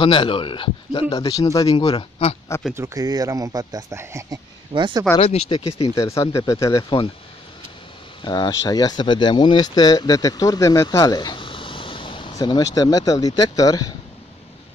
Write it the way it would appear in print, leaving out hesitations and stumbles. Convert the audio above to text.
Tunelul. Dar de ce nu dai din gură? Pentru că eu eram în partea asta. Voiam să vă arăt niște chestii interesante pe telefon. Așa, ia să vedem. Unul este detector de metale. Se numește Metal Detector.